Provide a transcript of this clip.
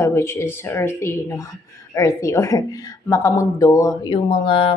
Which is earthy, no? Earthy or makamundo, yung mga